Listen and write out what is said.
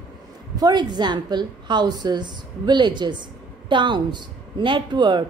For example, houses, villages, towns, network.